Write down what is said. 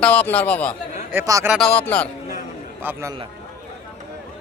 আপনার বাবা, এই পাকড়াটাও আপনার? আপনার না।